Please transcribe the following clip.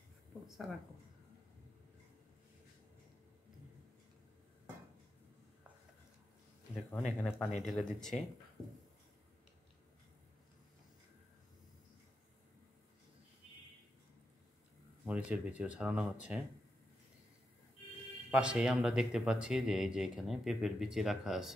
দেখুন এখানে পানি ঢেলে দিচ্ছি। মরিচের বিচিও ছাড়ানো হচ্ছে। পাশেই আমরা দেখতে পাচ্ছি যে এই যে এখানে পেঁপের বিচি রাখা আছে।